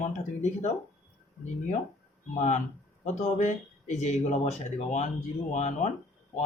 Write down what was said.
মানটা তুমি লিখে দাও। নির্ণীয় মান কত হবে? এই যে এইগুলো বসায় দিবা, 1 0 1 1।